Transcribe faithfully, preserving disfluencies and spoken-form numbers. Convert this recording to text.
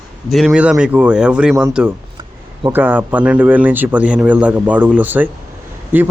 దీని మీద మీకు ఎవ్రీ మంత్ ఒక పన్నెండు వేల నుంచి పదిహేను వేల దాకా బాడుగులు వస్తాయి. ఈ.